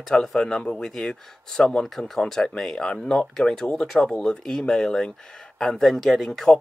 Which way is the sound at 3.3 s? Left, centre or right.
Centre.